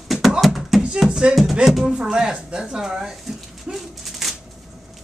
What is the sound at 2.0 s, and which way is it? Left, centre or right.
Speech, centre.